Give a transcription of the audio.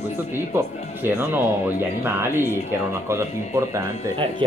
Questo tipo c'erano gli animali che erano una cosa più importante.